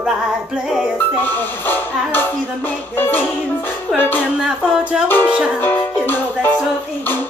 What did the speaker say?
Right places. I see the magazines working the Photoshop. You know that stuff ain't.